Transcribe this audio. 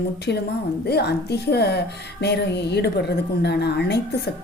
முற்றிலுமாக வந்து அதிக நேரம் ஈடுபடுறதுக்கு உண்டான அனைத்து சக்தி.